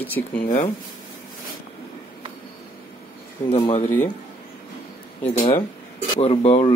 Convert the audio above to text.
பிரிச்சுக்குங்க. இந்த மாதிரி இதை ஒரு பவுல்.